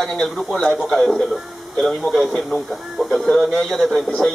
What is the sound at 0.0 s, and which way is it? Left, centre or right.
A man's voice, centre.